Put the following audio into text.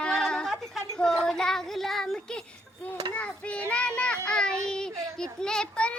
हो लागला मके पीना पीना ना आई कितने पर.